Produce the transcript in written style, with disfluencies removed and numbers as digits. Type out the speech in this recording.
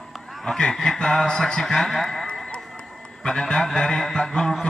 Oke, kita saksikan penendang dari Tanggul.